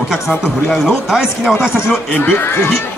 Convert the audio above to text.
お客さんと触れ合うの大好きな私たちの演舞、ぜひ。